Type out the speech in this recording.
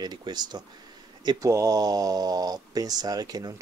Di questo e può pensare che non